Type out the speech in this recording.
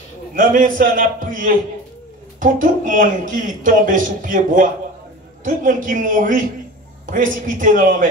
Nan minit sa, n ap priye pou tout moun ki tonbe sou pye bwa, tout moun ki mouri presipite nan lanmè.